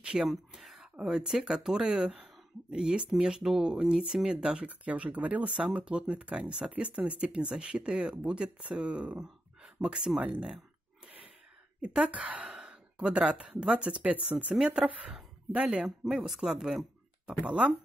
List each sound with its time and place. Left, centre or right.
0.0 s a sound: centre
0.5 s speech: centre
11.8 s speech: right
15.5 s speech: centre
17.4 s speech: right